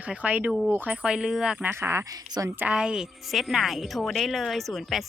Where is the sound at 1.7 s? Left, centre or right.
Right.